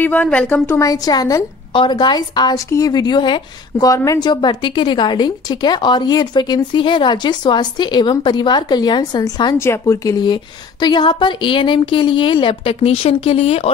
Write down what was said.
Everyone, welcome to my channel. और guys आज की ये वीडियो है गवर्नमेंट जॉब भर्ती के रिगार्डिंग, ठीक है। और ये वैकेंसी है राज्य स्वास्थ्य एवं परिवार कल्याण संस्थान जयपुर के लिए। तो यहाँ पर एएनएम के लिए, लैब टेक्नीशियन के लिए और